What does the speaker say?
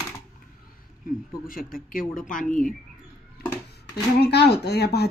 बघू शकता केवढं पाणी आहे. त्याच्यामुळे काय होतं, या भाज्या.